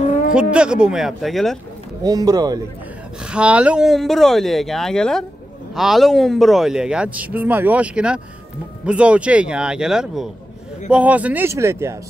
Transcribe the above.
Xuddi qilib bo'lmayapti akalar. 11 oylik. Hali 11 oylik ekan akalar. Hali 11 oylik ekan. Tish buzma, yoshgina buzovcha ekan akalar bu. Bahosini nechi pul aytyapsiz?